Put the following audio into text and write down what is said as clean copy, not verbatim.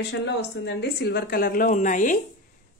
లో వస్తుందండి, సిల్వర్ కలర్లో ఉన్నాయి.